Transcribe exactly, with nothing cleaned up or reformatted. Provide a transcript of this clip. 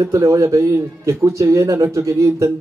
Esto le voy a pedir que escuche bien a nuestro querido intendente.